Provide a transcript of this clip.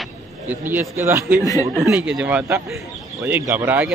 इसलिए इसके साथ कोई फोटो नहीं खिंचवाता और ये घबरा के।